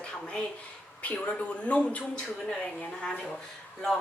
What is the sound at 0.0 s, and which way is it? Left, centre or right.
A man's voice, centre.